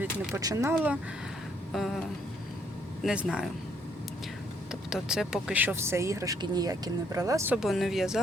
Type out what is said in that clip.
Не починала, не знаю. Тобто це поки що все, іграшки ніякі не брала з собою, не в'язала.